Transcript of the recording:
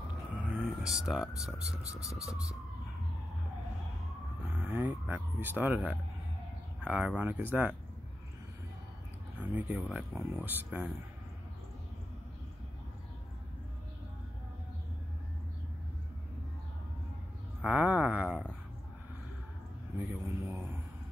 Alright, stop, stop, stop, stop, stop, stop, stop. Alright, back where we started at. How ironic is that? Let me give like one more spin. Ah, let me get one more.